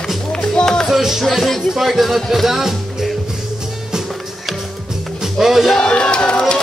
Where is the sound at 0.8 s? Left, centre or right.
Centre.